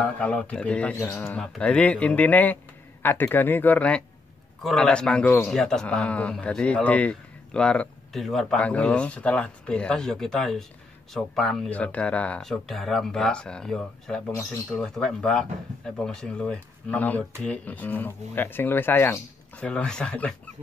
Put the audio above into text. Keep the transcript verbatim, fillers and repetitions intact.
Kalau di Jadi, pentas ya uh, cuma jadi begitu. Intine adegan ini kur nek atas Kur lek panggung. Di atas Ah, panggung, Mas. Kalau Jadi di luar di luar panggung, panggung. Ya setelah pentas ya kita harus sopan ya. Saudara. Saudara, Mbak. Biasa. Ya, lek pomo sing luwih tuwek Mbak, lek pomo sing luwih enom Enom. Ya Dik, wis ngono kuwi. Kayak sing luwih sayang. Sing luwih sayang.